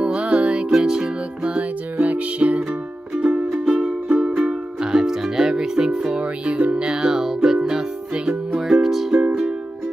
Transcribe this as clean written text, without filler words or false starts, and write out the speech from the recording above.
Why can't you look my direction? I've done everything for you now, but nothing worked.